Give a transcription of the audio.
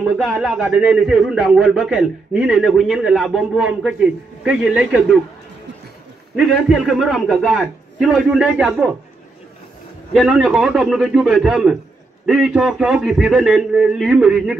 Mi gaat la gat nɛn tëë run da̱ŋ wäl bäkɛl ni nɛn ɛ ku nyin kɛ la buɔ̱m buɔ̱m kä ci lɛc kɛ dhök. Ni kɛ thil kɛ mi rɔm kɛ gaat ci lɔcdun dee jath bä. Jɛn nɔn yɛ kɛ ɣɔ̱ dɔp ni kɛ Jubɛ täämɛ. Dee cɔɔk cɔɔk gi̱ thi̱th ɛnɛn li̱i̱m ɛ ri̱c ni.